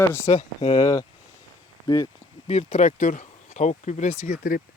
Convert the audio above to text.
Ise bir traktör tavuk gübresi getirip.